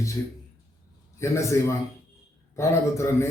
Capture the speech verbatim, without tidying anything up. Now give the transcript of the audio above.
என்ன செய்வான்? பாணபத்திரன்.